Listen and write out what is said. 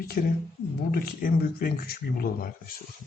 Bir kere buradaki en büyük ve en küçüğü bir bulalım arkadaşlar.